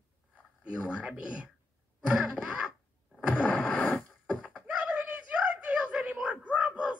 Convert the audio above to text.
Do you want to be? Nobody needs your deals anymore, Grumples!